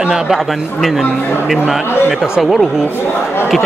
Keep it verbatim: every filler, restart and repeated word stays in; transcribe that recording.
بعضا من مما نتصوره.